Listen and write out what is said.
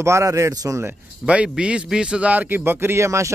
दोबारा रेट सुन लें भाई, 20-20 हजार की बकरी है माशा।